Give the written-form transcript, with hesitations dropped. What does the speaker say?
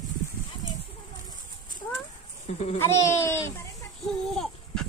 అరే.